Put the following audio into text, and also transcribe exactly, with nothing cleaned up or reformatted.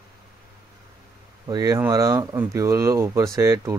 और ये हमारा अम्प्यूल ऊपर से टूट।